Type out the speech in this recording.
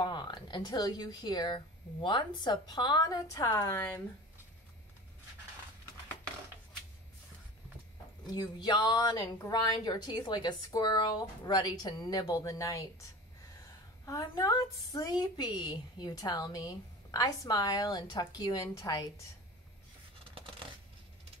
On until you hear, "Once upon a time." You yawn and grind your teeth like a squirrel, ready to nibble the night. I'm not sleepy, you tell me. I smile and tuck you in tight.